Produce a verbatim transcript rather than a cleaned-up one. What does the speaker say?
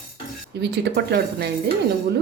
ఇవి చిటపట్లాడుతున్నాయండి నువ్వులు.